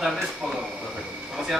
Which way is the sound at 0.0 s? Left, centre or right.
Centre.